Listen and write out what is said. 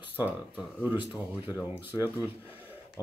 Тусдаа одоо өөр өөрсдийнхөө хуулиар явна гэсэн. Яг гэвэл.